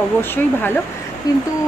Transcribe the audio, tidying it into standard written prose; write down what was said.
অবশ্যই ভালো, কিন্তু।